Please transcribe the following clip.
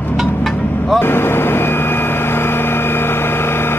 Up.